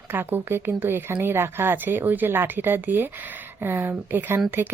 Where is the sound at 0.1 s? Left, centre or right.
Right.